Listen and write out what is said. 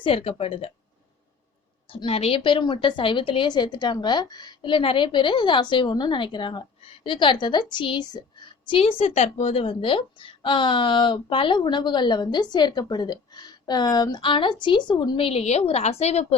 சேர்க்கப்படுது. நிறைய பேர் முட்டை சைவத்திலேயே சேர்த்துட்டாங்க, இல்லை நிறைய பேர் இது அசைவம்னு நினைக்கிறாங்க. இதுக்கு அடுத்தது சீஸ். சீஸு தற்போது வந்து பல உணவுகளில் வந்து சேர்க்கப்படுது. ஆனால் சீஸ் உண்மையிலேயே ஒரு அசைவ